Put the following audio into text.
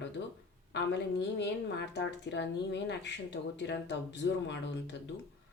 ಆಮೇಲೆ ನೀವೇನು ಮಾತಾಡ್ತೀರಾ, ನೀವೇನು ಆ್ಯಕ್ಷನ್ ತಗೋತೀರಾ ಅಂತ ಅಬ್ಸರ್ವ್ ಮಾಡುವಂಥದ್ದು.